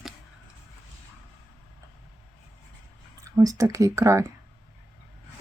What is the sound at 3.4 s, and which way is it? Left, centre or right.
Speech, centre.